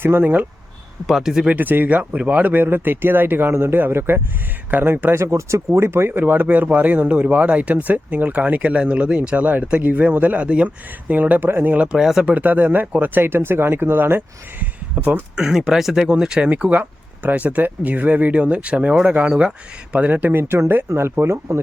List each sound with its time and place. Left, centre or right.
0.0 s speech: right
1.0 s speech: centre
1.5 s speech: right
5.1 s speech: right; by 12.2 s centre
12.2 s speech: right
15.4 s speech: centre
19.3 s speech: centre
19.9 s speech: right
20.4 s speech: right